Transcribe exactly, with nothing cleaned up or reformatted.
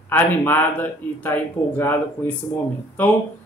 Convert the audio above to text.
animada e está empolgada com esse momento. Então,